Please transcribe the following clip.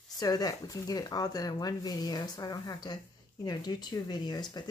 so that we can get it all done in one video, so I don't have to, you know, do two videos. But